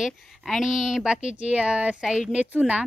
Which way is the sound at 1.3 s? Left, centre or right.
Right.